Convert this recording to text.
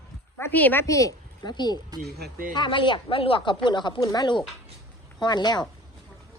มาพี่ มาพี่ มาพี่ ดีครับเต้ พามาเรียก มาลวกข้าวปุ้น เอาข้าวปุ้นมาลูก ฮ้อนแล้ว